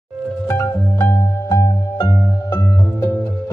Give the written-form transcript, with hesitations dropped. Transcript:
(no speech)